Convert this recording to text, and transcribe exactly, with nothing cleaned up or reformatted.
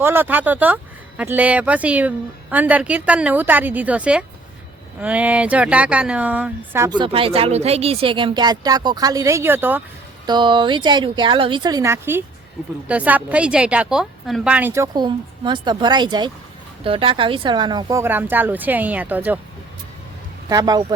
ઓલો થતો હતો એટલે પછી અંદર કીર્તનને ઉતારી દીધો છે. અને જો ટાંકાનો સાફ સફાઈ ચાલુ થઈ ગઈ છે, કેમ કે આજ ટાંકો ખાલી રહી ગયો તો તો વિચાર્યું કે હાલો વિસળી નાખી તો સાફ થઈ જાય ટાંકો અને પાણી ચોખ્ખું મસ્ત ભરાઈ જાય. તો ટાંકા વિસળવાનો પ્રોગ્રામ ચાલુ છે અહીંયા. તો જો ધાબા ઉપર.